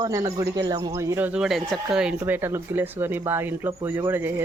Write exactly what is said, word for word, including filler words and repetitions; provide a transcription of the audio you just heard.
నిన్న గుడికి వెళ్ళాము. ఈరోజు కూడా ఎంచక్కగా ఇంటి బయట ముగ్గులేసుకొని బాగా ఇంట్లో పూజ కూడా చేసేసుకొని.